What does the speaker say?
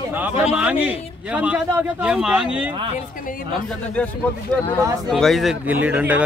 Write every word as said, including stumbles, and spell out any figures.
मांगी कम ज्यादा हो गया तो ये मांगी कम ज्यादा। तो गाइस गिल्ली डंडे का।